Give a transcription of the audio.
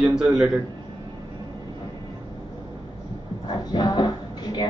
से रिलेटेड। अच्छा, ठीक है।